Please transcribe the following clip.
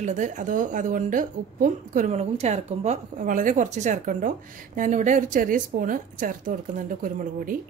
ഉള്ളത്. അതുകൊണ്ട് ഉപ്പും കുരുമുളകും ചേർക്കുമ്പോൾ വളരെ കുറച്ച് ചേർക്കണ്ടോ. ഞാനിവിടെ ഒരു ചെറിയ സ്പൂണ് ചേർത്ത് കൊടുക്കുന്നുണ്ട് കുരുമുളക് പൊടി.